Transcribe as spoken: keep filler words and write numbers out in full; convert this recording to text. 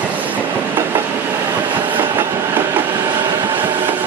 (no speech)